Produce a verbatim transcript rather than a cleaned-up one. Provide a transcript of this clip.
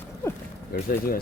열쇠 중에.